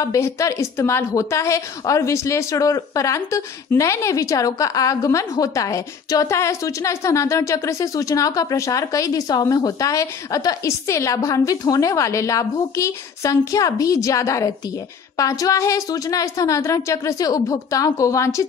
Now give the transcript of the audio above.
बेहतर इस्तेमाल होता है और विश्लेषणोपरांत नए नए विचारों का आगमन होता है। चौथा है, सूचना स्थानांतरण चक्र से सूचनाओं का प्रसार कई दिशाओं में होता है, अतः इससे लाभान्वित होने वाले लाभों की संख्या भी ज्यादा रहती है। पांचवा है, सूचना स्थानांतरण चक्र से उपभोक्ताओं को वांछित